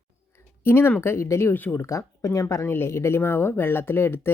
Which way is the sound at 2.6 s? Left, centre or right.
Left.